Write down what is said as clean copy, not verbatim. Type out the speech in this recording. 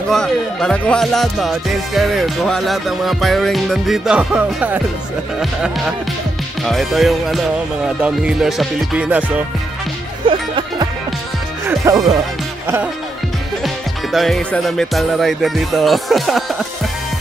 Para kuha lahat ba? Change career. Kuha lahat ng mga firing nandito. Oh, ito yung ano, mga downhiller sa Pilipinas, oh. Ito yung isa na metal na rider dito.